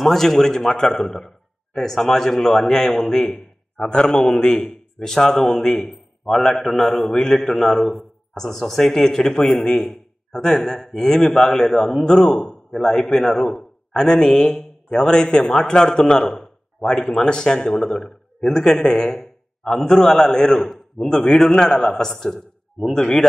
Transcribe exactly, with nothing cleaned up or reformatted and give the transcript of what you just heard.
సమాజం గురించి మాట్లాడుతుంటారు. అంటే సమాజంలో అన్యాయం ఉంది, అధర్మం ఉంది, విషాదం ఉంది, వాళ్ళట్టున్నారు వీళ్ళట్టున్నారు, అసలు సొసైటీ చెడిపోయింది, అర్థమైందా, ఏమీ బాగలేదు, అందరూ ఇలా అయిపోయినారు అనని ఎవరైతే మాట్లాడుతున్నారో వాడికి మనశ్శాంతి ఉండదు. ఎందుకంటే అందరూ అలా లేరు, ముందు వీడున్నాడు అలా, ఫస్ట్ ముందు వీడు.